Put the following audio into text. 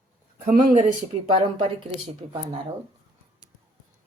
खमंग रेसिपी, पारंपरिक रेसिपी पाहणार आहोत.